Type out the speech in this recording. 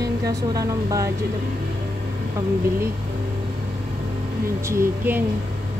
Kaso wala ng budget at pambili ng chicken.